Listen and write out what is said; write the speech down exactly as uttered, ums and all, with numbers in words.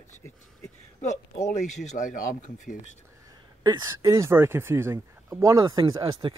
It, it, look, all these years later, I'm confused. It's, it is very confusing. One of the things that adds to